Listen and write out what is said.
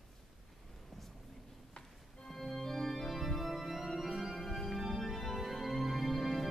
This morning.